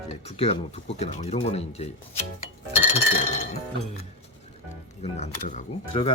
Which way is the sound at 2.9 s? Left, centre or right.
Left.